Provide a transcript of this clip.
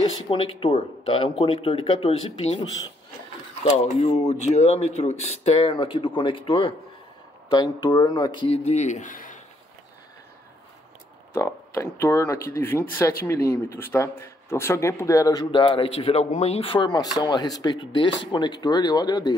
Esse conector, tá? É um conector de 14 pinos, tá? E o diâmetro externo aqui do conector tá em torno aqui de 27 milímetros, tá? Então, se alguém puder ajudar aí, tiver alguma informação a respeito desse conector, eu agradeço.